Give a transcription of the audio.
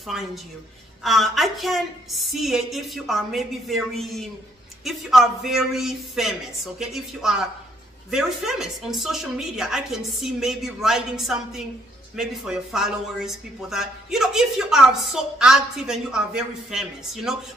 Find you. I can see it if you are maybe very, if you are very famous, okay? If you are very famous on social media, I can see maybe writing something maybe for your followers, people that, you know, if you are so active and you are very famous, you know.